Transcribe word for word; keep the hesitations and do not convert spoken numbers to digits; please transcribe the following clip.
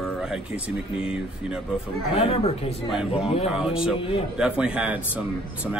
I had Casey McNeave, you know, both of them playing, I remember Casey playing ball in college. Yeah, yeah, So yeah, yeah. definitely had some some.